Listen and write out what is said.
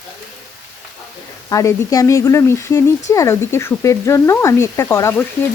আর এদিকে আমি এগুলো মিশিয়ে নিচ্ছি। আর ওদিকে স্যুপের জন্য আমি একটা কড়া বসিয়ে।